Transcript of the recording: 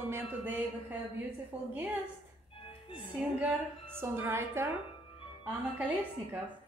Today we have a beautiful guest, singer, songwriter Anna Kolesnikoff.